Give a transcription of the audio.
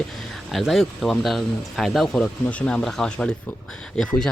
আর যাই হোক, তো আমরা ফায়দাও খরচ কোনো সময় আমরা খাওয়া বাড়ি পয়সা।